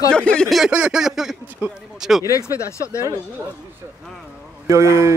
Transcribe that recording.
Yo, yo, yo, yo, yo, yo, yo, yo, chill. You didn't expect that shot there, innit? Yo, yo, yo.